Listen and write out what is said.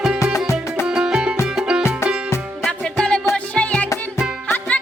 গাছের তলে বসে একদিন হাত।